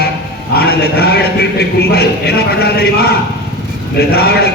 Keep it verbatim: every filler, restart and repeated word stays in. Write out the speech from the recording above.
ஆனா இந்த திராவிட திருட்டு கும்பல் என்ன பண்றாங்க தெரியுமா? இந்த திராவிட.